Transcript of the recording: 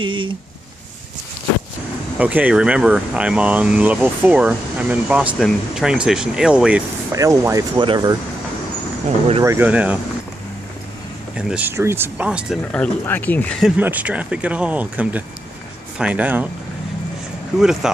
Okay, remember, I'm on level 4. I'm in Boston train station, Alewife, whatever. Oh, where do I go now? And the streets of Boston are lacking in much traffic at all, come to find out. Who would have thought?